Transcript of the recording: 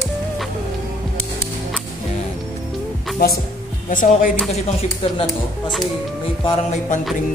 Yan. Mas okay din kasi itong shifter na to kasi may parang may pantrim.